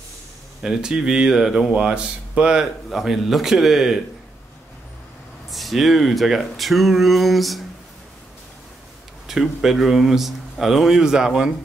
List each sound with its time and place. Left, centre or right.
0.6 s speech: centre
2.9 s speech: centre
5.5 s speech: centre
9.3 s speech: centre